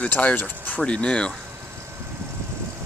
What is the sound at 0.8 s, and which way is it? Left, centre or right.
Speech, centre.